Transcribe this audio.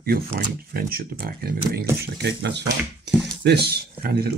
You'll find French at the back, and we've got English. Okay, that's fine. This handy little